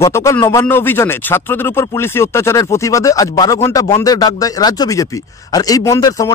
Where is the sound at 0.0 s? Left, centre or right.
Centre.